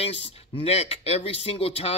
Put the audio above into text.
Neck every single time.